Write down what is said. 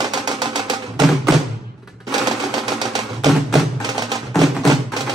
(no speech)